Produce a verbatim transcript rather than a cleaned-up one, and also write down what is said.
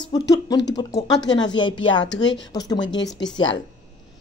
Pou tout moun ki potko antre nan V I P a antre, paske mwen gen espesyal.